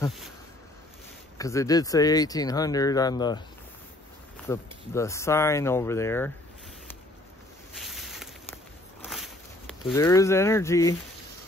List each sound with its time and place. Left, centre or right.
1.4 s speech: centre
4.5 s speech: centre
7.7 s a sound: centre